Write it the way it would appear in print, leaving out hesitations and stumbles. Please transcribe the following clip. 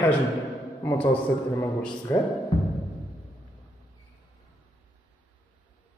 حجم متوسط إلى ما نقولش صغير.